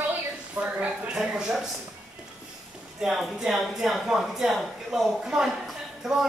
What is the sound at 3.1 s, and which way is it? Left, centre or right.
A man's voice, centre.